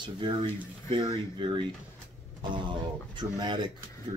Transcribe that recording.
It's a very, very, very dramatic, very